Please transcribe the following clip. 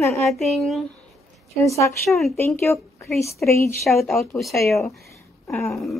Ng ating transaction. Thank you, Chris Trade. Shout out po sa'yo.